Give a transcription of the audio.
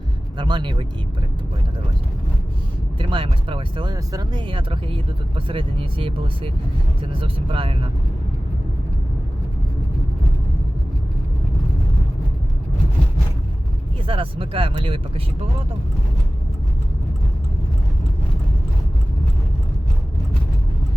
Нормальний водій перед тобою на дорозі. Тримаємось правої сторони, я трохи їду тут посередині цієї полоси, це не зовсім правильно. І зараз вмикаємо лівий показчик повороту.